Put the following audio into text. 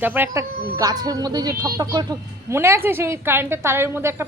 তারপর একটা গাছের মধ্যে যে ঠক ঠক করে ঠক, মনে আছে সেই কারেন্টের তারের মধ্যে একটা।